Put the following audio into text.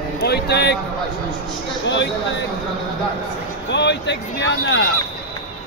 Wojtek! Wojtek! Wojtek, zmiana!